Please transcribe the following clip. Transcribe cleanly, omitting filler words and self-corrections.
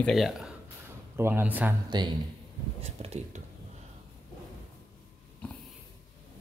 Kayak ruangan santai ini, seperti itu.